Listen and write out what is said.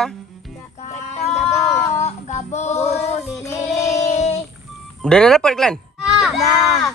Betok, gabus, lele. Udah dapat kalian? Udah.